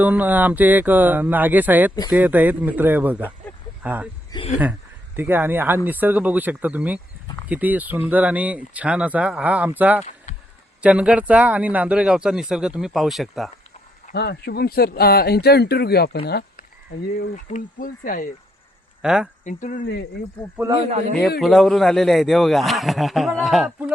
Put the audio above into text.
आमचे एक नागेश आहेत, ते येत आहेत, मित्र आहे बघा. हा, ठीक आहे. आणि हा निसर्ग बघू शकता तुम्ही, किती सुंदर आणि छान असा हा आमचा चंदगडचा आणि नांदोरे गावचा निसर्ग तुम्ही पाहू शकता. हा शुभम सर, यांचा इंटरव्ह्यू घेऊ आपण. हा, हे पुल से आहे. हा? इंटरव्ह्यू हे पुलावर आले. हे फुलावरून आलेले आहेत, हे बघा. तुम्हाला.